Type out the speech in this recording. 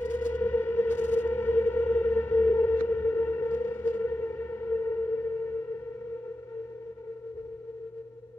(no speech)